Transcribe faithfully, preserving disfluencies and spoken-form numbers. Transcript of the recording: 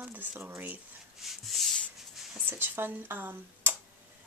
Love this little wreath. Has such fun um,